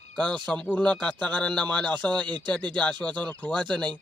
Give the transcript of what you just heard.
का संपूर्ण कास्तकारांना माल असं याच्या त्याचे आश्वासन ठेवायचं नाही.